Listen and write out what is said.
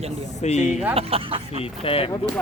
อย่างเดียว สี่ ครับ 4 แต้ม ให้เขาดูก่อน